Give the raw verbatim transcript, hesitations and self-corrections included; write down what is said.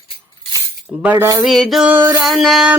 ಬಡವಿದೂರನ.